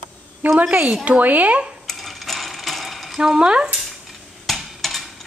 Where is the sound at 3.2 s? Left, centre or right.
Centre.